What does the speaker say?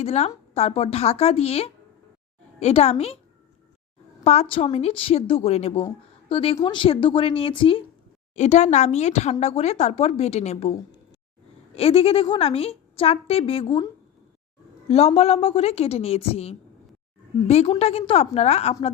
দিলাম। তারপর ঢাকা দিয়ে এটা আমি 5-6 মিনিট সেদ্ধ করে নেব। তো দেখুন সেদ্ধ করে নিয়েছি। এটা নামিয়ে ঠান্ডা করে তারপর বেটে নেব। এদিকে দেখুন আমি 4টে বেগুন লম্বা লম্বা করে কেটে নিয়েছি। বেগুনটা কিন্তু আপনারা আপনাদের